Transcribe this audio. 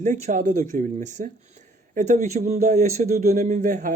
Kağıda dökebilmesi. Tabii ki bunda yaşadığı dönemin ve